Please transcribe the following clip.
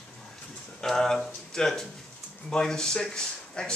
Minus 6, x.